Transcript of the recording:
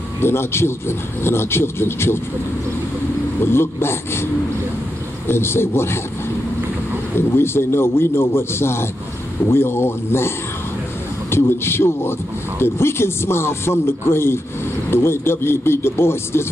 Then our children and our children's children will look back and say, what happened? And we say, no, we know what side we are on now to ensure that we can smile from the grave the way W.E.B. Du Bois just.